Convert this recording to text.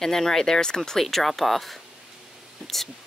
And then right there is complete drop off. It's